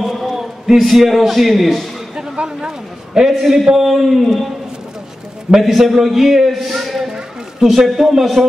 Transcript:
της ιεροσύνης. Έτσι λοιπόν, με τις ευλογίες του σεπτού μας.